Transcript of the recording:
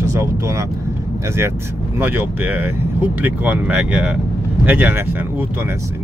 Az autónak, ezért nagyobb huplikon, meg egyenletlen úton ez.